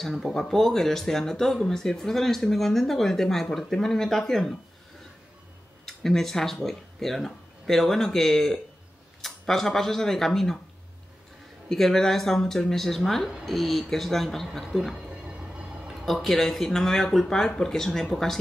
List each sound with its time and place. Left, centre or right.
0.0 s speech: centre
5.9 s speech: centre
11.7 s speech: centre
15.0 s train: centre
15.9 s speech: centre